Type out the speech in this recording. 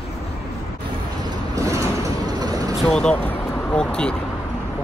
ちょうど大きい。